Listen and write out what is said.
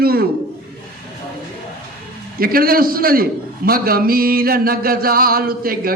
ఎక్కడ తెలుస్తున్నది? మగమీల నగజాలు తెగ.